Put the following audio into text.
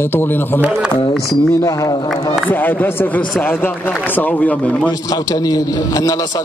يطول لنا في عمره. سميناها سعادة، سفير السعادة، ça revient même. المهم عاوتاني ان la salle.